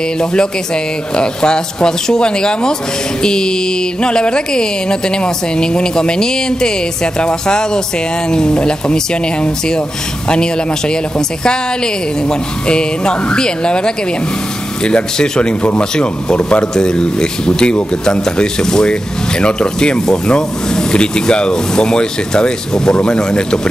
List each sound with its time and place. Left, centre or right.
0.2 s speech: centre